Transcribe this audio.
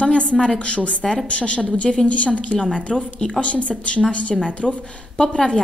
Natomiast Marek Szuster przeszedł 90 km i 813 metrów, poprawiając.